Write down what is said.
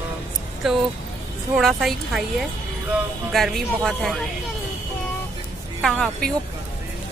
तो थोड़ा सा ही खाई है, गर्मी बहुत है। कहाँ पीओ।